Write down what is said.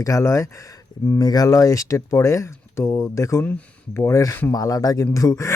Meghalaya state পড়ে। তো দেখুন বরের মালাটা কিন্তু।